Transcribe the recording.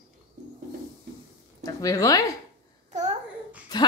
Tá com vergonha? Tô. Tá.